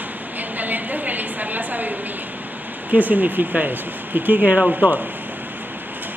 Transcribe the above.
El talento es realizar la sabiduría. ¿Qué significa eso? ¿Y quién es el autor?